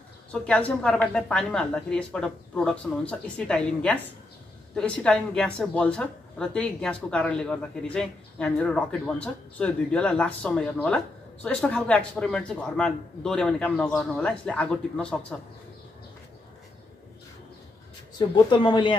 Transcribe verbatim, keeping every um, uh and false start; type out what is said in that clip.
सो calcium कार्बाइडलाई पानीमा हाल्दाखेरि यसबाट production हुन्छ acetylene gas. त्यो एसिटाइलिन ग्यास चाहिँ बल्छ र त्यही ग्यासको कारणले गर्दाखेरि चाहिँ यहाँनिर रकेट बन्छ। सो यो भिडियोलाई लास्टसम्म हेर्नु होला। सो यस्तो खालको एक्सपेरिमेन्ट चाहिँ घरमा दोहोऱ्याउने काम नगर्नु होला, यसले आगो टिप्न सक्छ। सो बोतलमा मैले यहाँ।